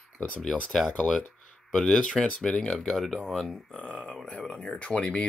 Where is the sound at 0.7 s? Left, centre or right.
Centre.